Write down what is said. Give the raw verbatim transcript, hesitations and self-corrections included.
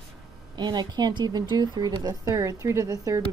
And I can't even do three to the third. three to the third would